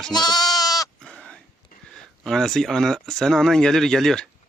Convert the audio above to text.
Anası, ana, sen anan geliyor geliyor.